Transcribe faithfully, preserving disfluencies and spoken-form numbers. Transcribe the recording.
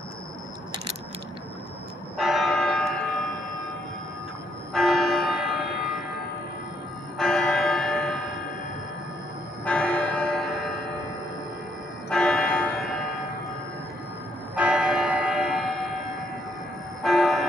(no speech)